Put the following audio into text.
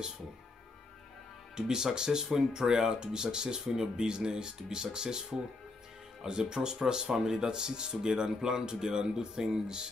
To be successful in prayer, to be successful in your business, to be successful as a prosperous family that sits together and plan together and do things.